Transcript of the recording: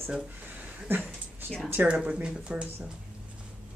So she's gonna tear it up with me first. So.